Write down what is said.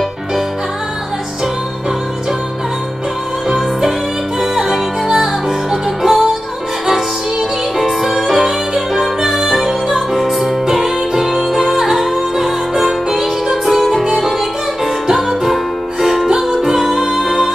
ああ、少女漫画の世界では男の足にすね毛はないの。素敵なあなたに一つだけお願い。どうかどうか。